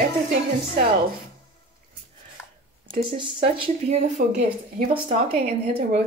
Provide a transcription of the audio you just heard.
Everything himself. This is such a beautiful gift. He was talking and Hidde wrote